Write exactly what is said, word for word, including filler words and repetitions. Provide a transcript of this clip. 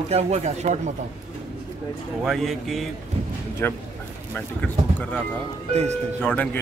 क्या हुआ, क्या शॉर्ट बताओ। हुआ ये कि जब मैं टिकट्स बुक कर रहा था तेज तेज। जॉर्डन के।